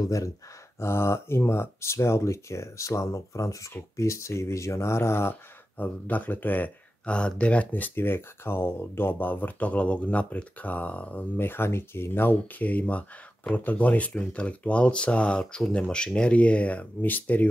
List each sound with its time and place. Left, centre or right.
0.0 s speech: left
0.7 s speech: left
7.2 s speech: centre
11.3 s speech: left